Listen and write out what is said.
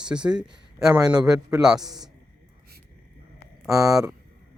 CC Aminovet plus. R.